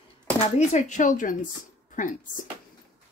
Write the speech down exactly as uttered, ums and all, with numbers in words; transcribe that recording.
Now these are children's prints.